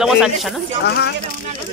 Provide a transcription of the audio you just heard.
Agua salchicha, ¿no? Ajá.